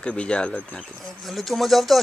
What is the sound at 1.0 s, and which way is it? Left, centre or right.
Speech, centre.